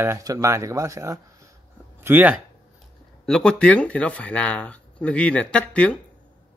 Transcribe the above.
Chọn bài thì các bác sẽ chú ý này, nó có tiếng thì nó phải là nó ghi là tắt tiếng.